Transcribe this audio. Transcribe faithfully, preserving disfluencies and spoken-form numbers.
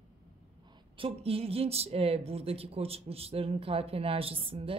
Çok ilginç e, buradaki Koç burçlarının kalp enerjisinde.